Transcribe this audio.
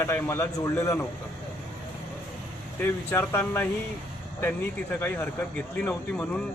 टायमाला जोडलेलं नव्हतं. ते विचारतानाही त्यांनी तिथं काही हरकत घेतली नव्हती म्हणून.